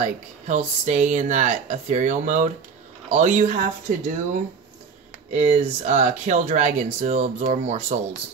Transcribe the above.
Like, he'll stay in that ethereal mode. All you have to do is kill dragons so he'll absorb more souls.